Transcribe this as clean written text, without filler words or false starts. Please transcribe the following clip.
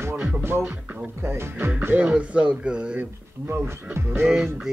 Want to promote? Okay. It was so good. It was promotion. Indeed.